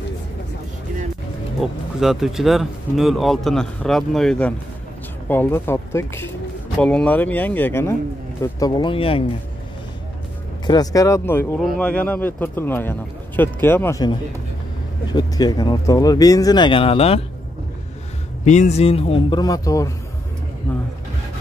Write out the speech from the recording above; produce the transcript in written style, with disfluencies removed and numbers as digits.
Xo'p, kuzatuvchilar, 06 ni родной dan chiqib qoldi, topdik. Balonlari ham yangi ekan, a? To'rtta balon yangi. Краска родной, urilmagan ham, turtilmagan ham. Чётко mashina. Чётко ekan, o'rtoqlar. Benzin ekan hali. Benzin 11 motor. Mana.